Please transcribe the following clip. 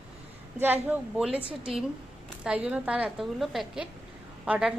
যাই হোক, বলেছে ডিম, তাই জন্য তার এতগুলো প্যাকেট অর্ডার।